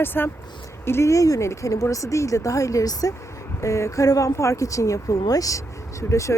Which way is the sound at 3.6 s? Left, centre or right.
Left.